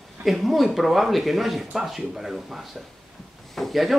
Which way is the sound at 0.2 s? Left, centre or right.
Centre.